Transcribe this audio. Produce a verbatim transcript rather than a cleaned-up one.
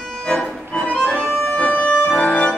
(no speech)